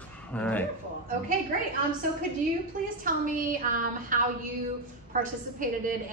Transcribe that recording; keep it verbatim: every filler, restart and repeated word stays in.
All right. Wonderful. Okay, great. Um, so could you please tell me um, how you participated in